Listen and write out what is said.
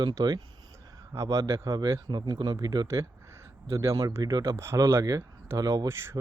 পর্যন্তই, আবার দেখা হবে নতুন কোনো ভিডিওতে। যদি আমার ভিডিওটা ভালো লাগে তাহলে অবশ্যই।